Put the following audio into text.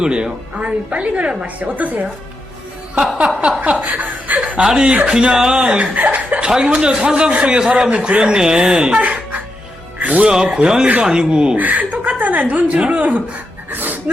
그래요. 아, 빨리 그려야 맛있죠. 어떠세요? 아니, 그냥 자기 혼자 상상 속의 사람을 그렸네. 뭐야, 고양이도 아니고. 똑같잖아요. 눈 주름.